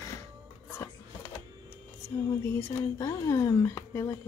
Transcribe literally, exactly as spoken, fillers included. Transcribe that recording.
So, so these are them. They look